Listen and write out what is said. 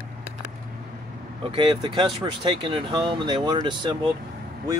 Okay, if the customer's taking it home and they want it assembled, we